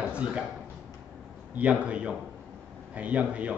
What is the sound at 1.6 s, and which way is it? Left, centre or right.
A man's voice, centre.